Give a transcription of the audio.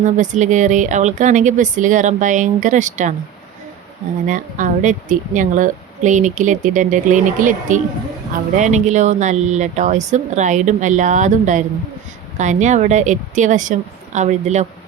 ബസ്സിൽ കയറി. അവൾക്കാണെങ്കിൽ ബസ്സിൽ കയറാൻ ഭയങ്കര ഇഷ്ടമാണ്. അങ്ങനെ അവിടെ എത്തി, ഞങ്ങൾ ക്ലിനിക്കിലെത്തി, ഡെന്റൽ ക്ലിനിക്കിലെത്തി. അവിടെ ആണെങ്കിലോ നല്ല ടോയ്സും റൈഡും എല്ലാതും ഉണ്ടായിരുന്നു. കന്യ അവിടെ എത്തിയ വശം ഇതിലൊക്കെ.